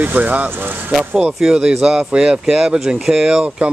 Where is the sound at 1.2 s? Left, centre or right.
Right.